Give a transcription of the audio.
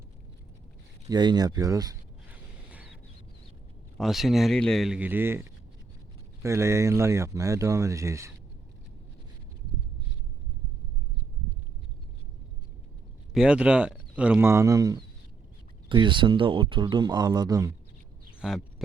Yayın yapıyoruz. Asi Nehri ile ilgili böyle yayınlar yapmaya devam edeceğiz. Piedra Irmağı'nın kıyısında oturdum, ağladım. Yani.